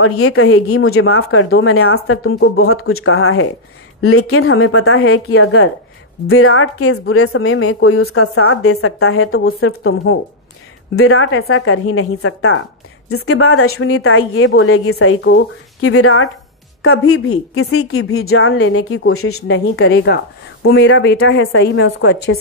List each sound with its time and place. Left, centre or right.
0.0 s speech: left
2.3 s a woman's voice: left
2.6 s speech: left
11.0 s speech: left
19.5 s a woman's voice: left